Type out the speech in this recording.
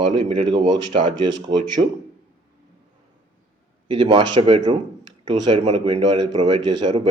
వాళ్ళు ఇమీడియట్గా work start చేసుకోవచ్చు. ఇది master bedroom. Two side మనకు విండో అనేది ప్రొవైడ్ చేశారు.